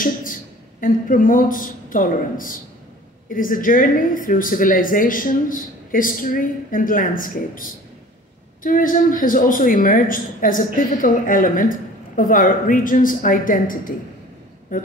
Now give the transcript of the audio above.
And promotes tolerance. It is a journey through civilizations, history, and landscapes. Tourism has also emerged as a pivotal element of our region's identity, not